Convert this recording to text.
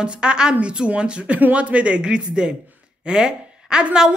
Army too want make dem greet them. Eh? And na.